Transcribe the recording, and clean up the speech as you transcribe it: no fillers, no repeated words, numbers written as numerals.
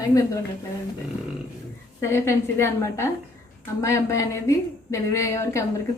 నిద్ర ఉండట్లేదు అంతే. సరే ఫ్రెండ్స్, ఇదే అనమాట. అమ్మాయి అబ్బాయి అనేది డెలివరీ అయ్యే వరకు అందరికీ.